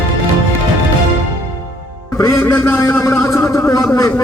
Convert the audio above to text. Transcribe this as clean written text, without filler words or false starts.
പ്രിയങ്കരനായ നമ്മുടെ ആശുപത്രി വാർഡിലെ.